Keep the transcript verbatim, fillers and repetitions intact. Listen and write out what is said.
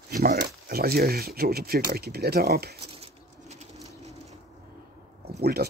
Ich mal, reiße hier so, so viel gleich die Blätter ab. Obwohl das